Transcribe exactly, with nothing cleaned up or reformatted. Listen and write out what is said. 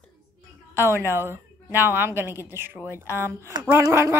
Oh no. Now I'm gonna get destroyed. Um, run, run, run.